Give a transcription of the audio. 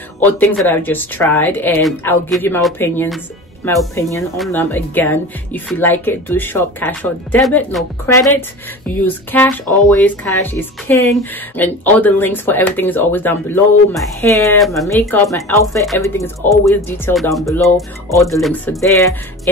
or things that I've just tried, and I'll give you my opinion on them. Again, if you like it, do shop cash or debit, no credit. Use cash always. Cash is king. And all the links for everything is always down below. My hair, my makeup, my outfit, everything is always detailed down below. All the links are there.